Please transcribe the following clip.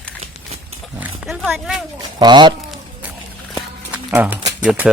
น้ำพอดมั่ง พอด อ้าวหยุดเถอะ